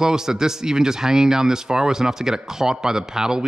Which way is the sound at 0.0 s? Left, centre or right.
Centre.